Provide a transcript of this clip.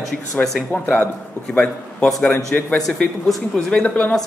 Que isso vai ser encontrado. O que posso garantir é que vai ser feito busca, inclusive ainda pela nossa